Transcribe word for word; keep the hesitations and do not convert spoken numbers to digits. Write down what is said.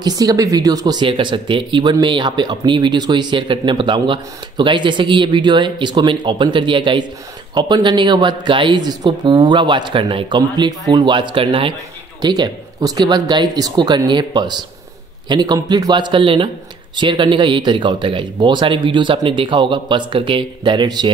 किसी का भी वीडियोस को शेयर कर सकते हैं। इवन मैं यहाँ पे अपनी वीडियोस को ही शेयर करने बताऊंगा। तो गाइज जैसे कि ये वीडियो है, इसको मैंने ओपन कर दिया है गाइज। ओपन करने के बाद गाइज इसको पूरा वॉच करना है, complete full watch करना है, ठीक है। उसके बाद गाइज इसको करनी है पस, यानी कंप्लीट वॉच कर लेना। शेयर करने का यही तरीका होता है गाइज। बहुत सारे वीडियोस आपने देखा होगा पस करके डायरेक्ट शेयर।